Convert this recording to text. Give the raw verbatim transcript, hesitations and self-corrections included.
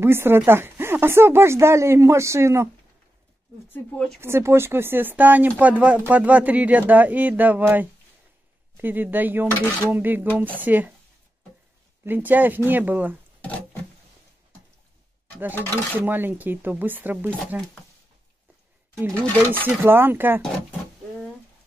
Быстро так освобождали им машину. В цепочку. В цепочку все станем по два, по два-три ряда. И давай. Передаем бегом, бегом все. Лентяев не было. Даже дети маленькие, то быстро-быстро. И Люда, и Светланка. Да.